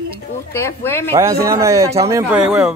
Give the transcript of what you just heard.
Usted fue Vaya enseñarme chaumin, pues, huevo.